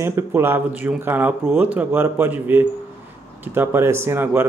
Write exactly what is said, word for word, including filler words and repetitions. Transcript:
Sempre pulava de um canal para o outro, agora pode ver que está aparecendo agora.